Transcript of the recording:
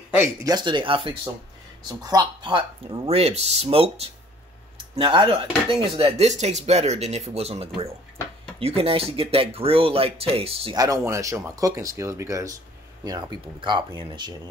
Hey, yesterday I fixed some crock pot ribs smoked. Now, the thing is that this tastes better than if it was on the grill. You can actually get that grill-like taste. See, I don't want to show my cooking skills because, you know, people be copying and shit.